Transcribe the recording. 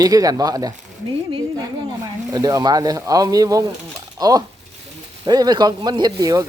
มีคือกันบ่อันเนี้ย มี นี่ร่วงออกมา เดี๋ยวเอามาเนี่ย เอามีวง โอ้ เฮ้ย มันของมันเฮ็ดดีกว่า